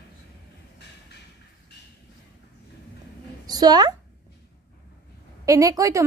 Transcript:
চোৱা, এনেকৈ।